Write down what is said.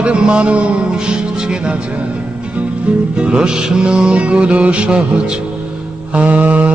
মানুষ চেনা যায়, প্রশ্নগুলো সহজ।